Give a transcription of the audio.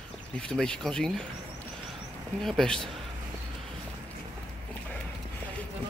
Niet het een beetje kan zien. Ja, best.